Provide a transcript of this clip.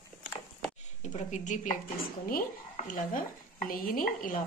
ఇప్పుడు ఒక ఇడ్లీ ప్లేట్ తీసుకొని ఇలాగా నెయ్యిని ఇలా